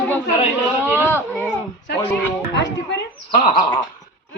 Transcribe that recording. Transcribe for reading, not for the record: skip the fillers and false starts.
हा हा हा.